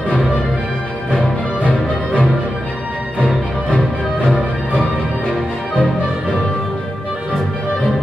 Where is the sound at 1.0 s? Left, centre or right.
Left.